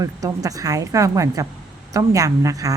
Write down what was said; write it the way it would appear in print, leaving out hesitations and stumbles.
มึกต้มตะไคร้ก็เหมือนกับต้มยำนะคะ